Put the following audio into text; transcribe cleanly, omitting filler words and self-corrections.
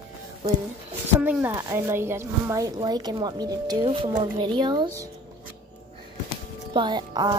with something that I know you guys might like and want me to do for more videos. But